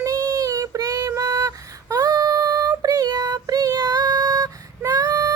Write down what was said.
నీ ప్రేమ. ఓ ప్రియా ప్రియా నా.